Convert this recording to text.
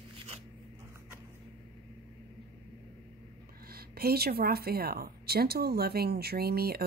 Page of Raphael, gentle, loving, dreamy,